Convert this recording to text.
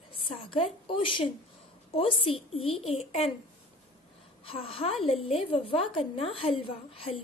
Sagar, ocean, OCEAN। हाहा लल्ले वव्वा कन्ना हलवा।